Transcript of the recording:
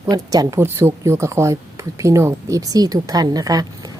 วันจันทร์พุธศุกร์อยู่ ก็ขอให้พี่น้องเอฟซีทุกท่านนะคะ